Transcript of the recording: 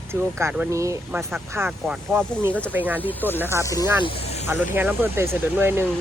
ถือโอกาสวันนี้มาซักผ้าก่อน เพราะว่าพรุ่งนี้ก็จะไปงานพี่ต้นนะคะ เป็นงานรถแห่ลำเพลินเตยเสด็จหน่วยหนึ่ง